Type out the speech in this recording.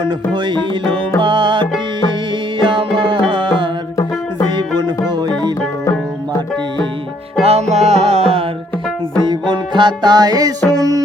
হইল মাটি আমার, জীবন হইল মাটি আমার, জীবন খাতায় শূন্য।